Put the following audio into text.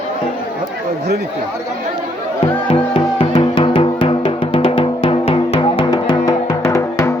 ঘুরে নিতে।